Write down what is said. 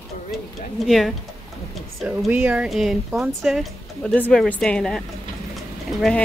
Already, right? Yeah. So we are in Ponce. Well, this is where we're staying at. And we're